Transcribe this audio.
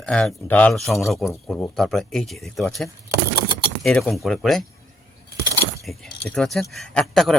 ডাল সংগ্রহ করব। তারপরে এই যে দেখতে পাচ্ছেন এরকম করে করে এই যে দেখতে পাচ্ছেন একটা করে।